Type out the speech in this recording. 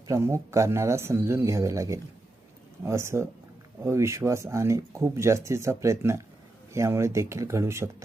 प्रमुख कारणाला समजून घ्यावे लागेल. असं अविश्वास आणि खूप जास्तीचा प्रयत्न यामुळे देखील घडू शकतं.